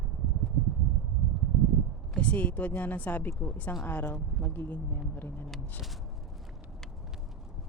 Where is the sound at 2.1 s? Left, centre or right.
Centre.